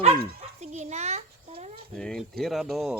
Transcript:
Sige na. Tara na. Yung tirador.